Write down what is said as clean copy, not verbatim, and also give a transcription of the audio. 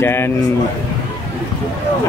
Dan.